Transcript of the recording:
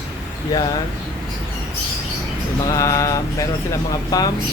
Yan. Yung mga, meron silang mga pump.